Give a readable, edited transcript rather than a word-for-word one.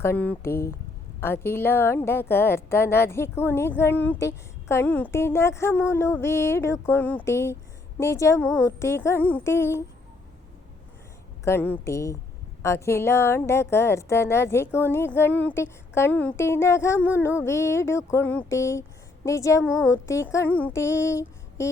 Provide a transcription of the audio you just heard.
కంటి అఖిలాండకర్తనధికుని గంటి కంటి నఖములు వీడుకొంటి నిజమూర్తి గంటి. కంటి అఖిలాండకర్తనధికుని గంటి కంటి నఖమును వీడుకొంటి నిజమూర్తి కంటి.